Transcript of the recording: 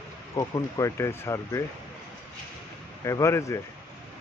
কখন কয়টায় ছাড়বে। এভারেজে।